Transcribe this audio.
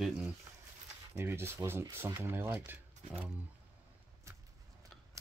And maybe it just wasn't something they liked.